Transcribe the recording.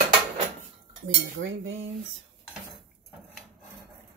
I mean the green beans.